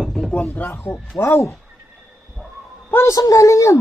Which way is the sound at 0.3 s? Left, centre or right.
Left.